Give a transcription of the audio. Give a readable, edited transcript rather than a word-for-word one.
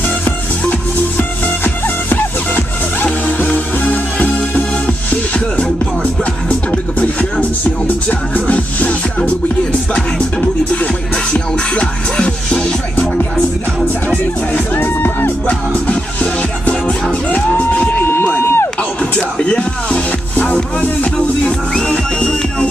In the club, party rock. Looking for your girl, she on the jock. Now stop when we in the spot. Booty moving weight like she on the block. With the drink, I got to know. Top 10 tattoo, 'cause I'm rock, rock. Halfway down, gang of money, open up. Yeah, I'm running through these halls like Drano.